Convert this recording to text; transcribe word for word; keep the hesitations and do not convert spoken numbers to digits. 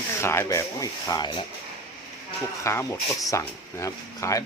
ขายแบบไม่ขายแล้ว ลูกค้าหมดก็สั่งนะครับ ขาย